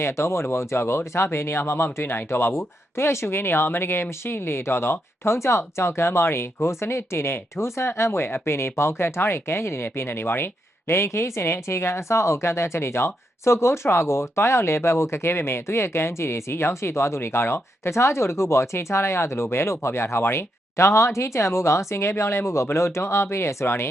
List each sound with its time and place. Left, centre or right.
0.0 s speech: left